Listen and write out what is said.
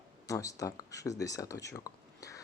Ось так, 60 очок.